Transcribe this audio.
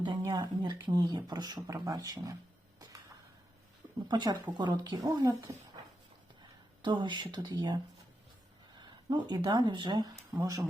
Видання "Мир книги", прошу пробачення. Спочатку короткий огляд того, що тут є. Ну і далі вже можемо.